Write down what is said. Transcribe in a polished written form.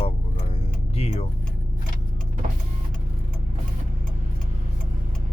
Дію.